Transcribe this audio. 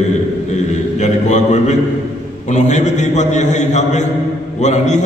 jareko va'ekuépe, onohẽ peteĩ kuatia he'ihápe Guarani.